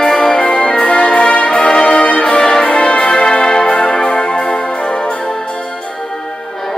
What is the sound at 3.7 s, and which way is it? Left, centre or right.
Music, left.